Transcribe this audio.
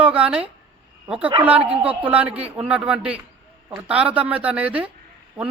కానీ ఒక కులానికి ఇంకొక కులానికి ఉన్నటువంటి ఒక తారతమ్యత అనేది.